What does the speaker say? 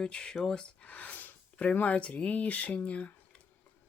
Щось, приймають рішення.